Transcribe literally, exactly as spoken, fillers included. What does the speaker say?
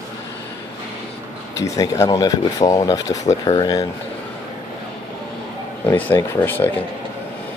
Do you think, I don't know if it would fall enough to flip her in. Let me think for a second.